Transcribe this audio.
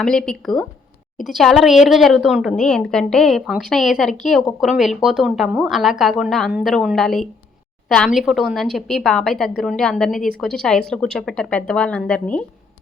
Family pic. ఇది చాలా రేర్గా జరుగుతూ ఉంటుంది. ఎందుకంటే ఫంక్షన్ అయ్యేసరికి ఒక్కొక్కరం వెళ్ళిపోతూ ఉంటాము. అలా కాకుండా అందరూ ఉండాలి, ఫ్యామిలీ ఫోటో ఉందని చెప్పి బాబాయ్ దగ్గరుండి అందరినీ తీసుకొచ్చి చైర్స్లో కూర్చోపెట్టారు పెద్దవాళ్ళందరినీ.